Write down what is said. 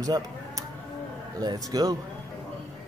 Up. Let's go.